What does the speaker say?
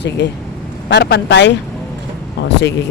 Sige. Para pantay? O, sige.